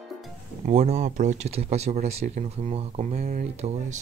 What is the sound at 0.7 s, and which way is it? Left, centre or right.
Speech, right.